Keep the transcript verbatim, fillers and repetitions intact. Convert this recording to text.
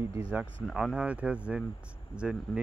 Die Sachsen-Anhalter sind, sind.